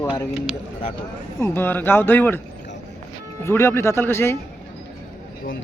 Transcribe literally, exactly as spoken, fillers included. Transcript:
अरविंद राठोड. बरं, गाव दहिवड. जोडी आपली दाताल कशी आहे? दोन.